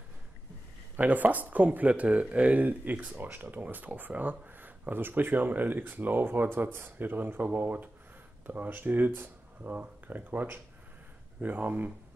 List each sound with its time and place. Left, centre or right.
0.9 s speech: right